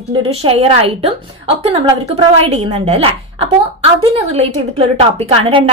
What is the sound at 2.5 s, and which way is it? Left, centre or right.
A woman's voice, right.